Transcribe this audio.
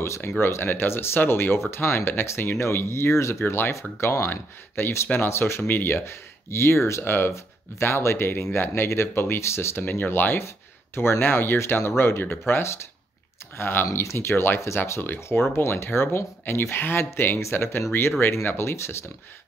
And grows, and it does it subtly over time. But next thing you know, years of your life are gone that you've spent on social media, years of validating that negative belief system in your life, to where now years down the road, you're depressed. You think your life is absolutely horrible and terrible, and you've had things that have been reiterating that belief system.